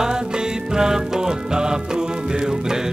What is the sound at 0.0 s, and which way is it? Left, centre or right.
Music, centre.